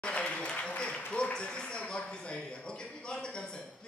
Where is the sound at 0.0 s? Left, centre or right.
Left.